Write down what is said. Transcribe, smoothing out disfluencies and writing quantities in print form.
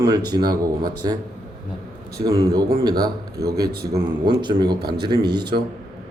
을 지나고, 맞지? 네. 지금 요겁니다. 요게 지금 원점이고 반지름이 2죠?